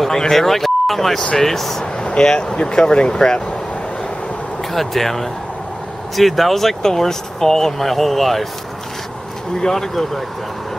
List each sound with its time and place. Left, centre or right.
0.0 s speech: centre
2.0 s speech: left
4.7 s speech: centre
9.6 s speech: centre